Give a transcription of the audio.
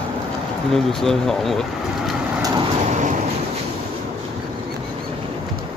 Ина, дӯстони, омад.